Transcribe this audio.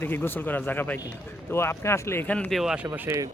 দেখি গোসল করার জায়গা পাই কিনা। তো আপনি আসলে এখান দিয়েও আশেপাশে।